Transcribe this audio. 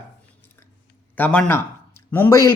தமன்னா. மும்பையில்.